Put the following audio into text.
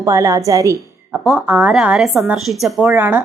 രാജഗോപാലാചാരി. അപ്പോൾ ആരാരെ സന്ദർശിച്ചപ്പോഴാണ്?